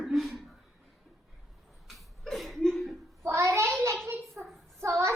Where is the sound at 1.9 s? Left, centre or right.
Centre.